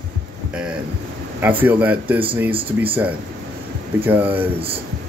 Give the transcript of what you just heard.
And I feel that this needs to be said because